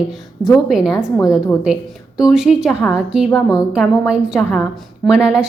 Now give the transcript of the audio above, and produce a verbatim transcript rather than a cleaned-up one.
झोप येण्यास मदत होते. तुळशी चहा किंवा मग कॅमोमाईल चहा मनाला.